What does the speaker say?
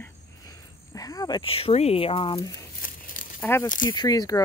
I have a tree. I have a few trees growing.